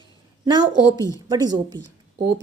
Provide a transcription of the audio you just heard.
Now OP, what is OP? OP